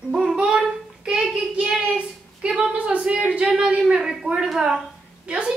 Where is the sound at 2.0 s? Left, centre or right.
Centre.